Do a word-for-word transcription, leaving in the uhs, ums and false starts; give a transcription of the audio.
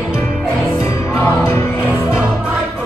Face all is well, my.